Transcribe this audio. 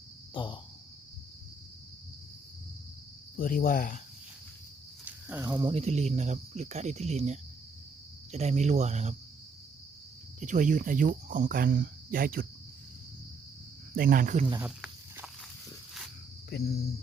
ต่อ เพื่อที่ว่า ฮอร์โมนเอทิลีนนะครับ หรือก๊าซเอทิลีนเนี่ย จะได้ไม่รั่วนะครับ จะช่วยยืดอายุของการย้ายจุด ได้นานขึ้นนะครับ เป็น